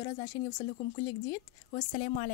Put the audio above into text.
عشان يوصل لكم كل جديد. والسلام عليكم.